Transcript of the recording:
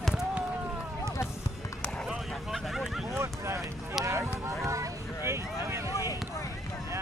No, you're 4, 7, 8. I have 8.